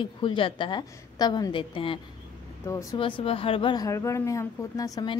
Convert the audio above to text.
खुल जाता है तब हम देते हैं। तो सुबह सुबह हड़बड़ हड़बड़ में हमको उतना समय।